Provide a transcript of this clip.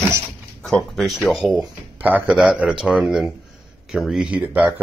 Just cook basically a whole pack of that at a time and then can reheat it back